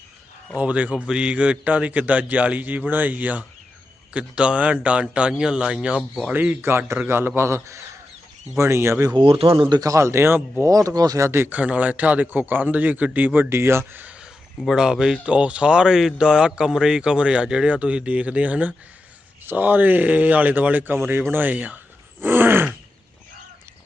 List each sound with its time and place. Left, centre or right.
0.5 s a man's voice: right
6.3 s a man's voice: right
6.6 s a man's voice: right
9.6 s a man's voice: right
9.9 s a man's voice: right
10.7 s speech: right
11.2 s a man's voice: right
11.5 s a man's voice: right
14.7 s a man's voice: centre
22.2 s groan: right